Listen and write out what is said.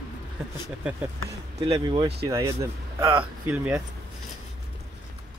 Tyle miłości na jednym filmie.